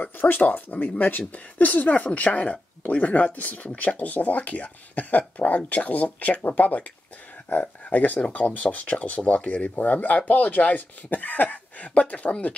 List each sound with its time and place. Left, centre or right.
0.0 s speech: left